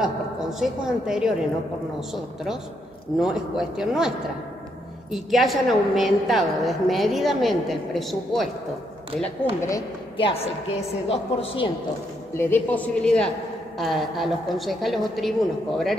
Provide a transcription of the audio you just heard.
Por consejos anteriores, no por nosotros, no es cuestión nuestra. Y que hayan aumentado desmedidamente el presupuesto de la cumbre, que hace que ese 2% le dé posibilidad a los concejales o tribunos cobrar.